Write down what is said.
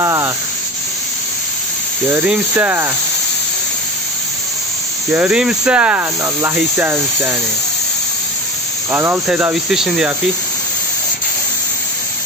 Göreyim sen. Göreyim sen. Allah'ı sen seni. Kanal tedavisi şimdi yapayım.